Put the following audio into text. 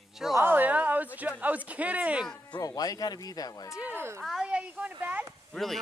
Chill out. Alia, I was kidding. Bro, why you gotta be that way? Dude. Alia, you going to bed? Really?